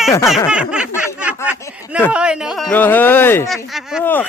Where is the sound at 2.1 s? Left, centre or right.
Centre.